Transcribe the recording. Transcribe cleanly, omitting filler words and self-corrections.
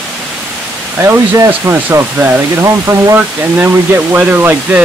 I always ask myself that. I get home from work and then we get weather like this.